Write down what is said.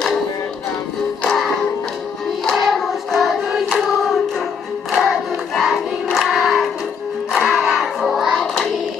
Viemos todos juntos, todos animados, para a boa.